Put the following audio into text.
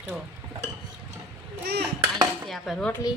જો, અહીંયા છે આપણે રોટલી.